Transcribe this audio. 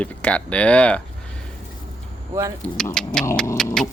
อย่าไปกัดเด้อ อ้วน